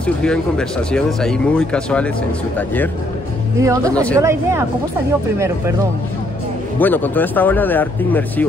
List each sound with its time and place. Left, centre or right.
0.0 s speech: centre
3.5 s speech: centre
3.9 s speech: centre
4.2 s speech: centre
6.8 s speech: centre